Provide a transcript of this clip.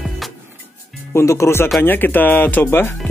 Untuk kerusakannya kita coba.